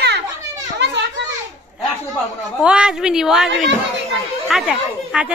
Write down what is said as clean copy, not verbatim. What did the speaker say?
ও আসবিনি, ও আসবিনি। আচ্ছা আচ্ছা।